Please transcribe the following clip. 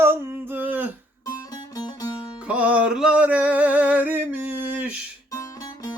Karlar erimiş.